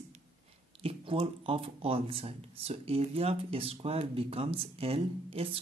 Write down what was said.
equal of all side. So area of a square becomes L.